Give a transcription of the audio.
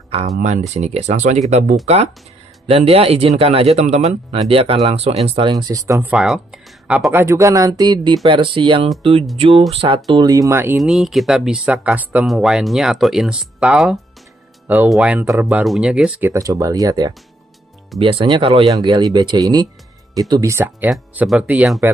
Aman di sini guys. Langsung aja kita buka dan dia izinkan aja teman-teman. Nah, dia akan langsung installing system file. Apakah juga nanti di versi yang 715 ini kita bisa custom wine-nya atau install wine terbarunya guys? Kita coba lihat ya. Biasanya kalau yang GLIBC ini itu bisa ya. Seperti yang